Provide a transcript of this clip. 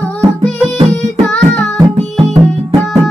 যদি জানিতাম।